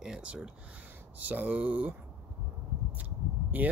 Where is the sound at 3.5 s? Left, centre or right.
Right.